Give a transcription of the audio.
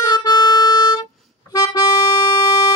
(no speech)